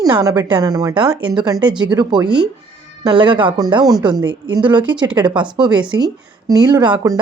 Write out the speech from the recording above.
నానబెట్టాను అనమాట. ఎందుకంటే జిగురు పోయి నల్లగా కాకుండా ఉంటుంది. ఇందులోకి చిటికెడు పసుపు వేసి నీళ్లు రాకుండా.